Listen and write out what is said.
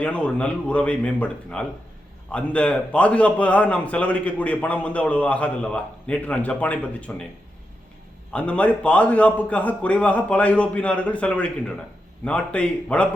ஒரு நல் உறவை மேம்படுத்தினால் அந்த பாதுகாப்பாக நாம் செலவழிக்கக்கூடிய பணம் வந்து அவ்வளவு ஆகாதல்லவா? நேற்று நான் ஜப்பானை பற்றி சொன்னேன். அந்த மாதிரி பாதுகாப்புக்காக குறைவாக பல ஐரோப்பிய நாடுகள் செலவழிக்கின்றன. நாட்டை.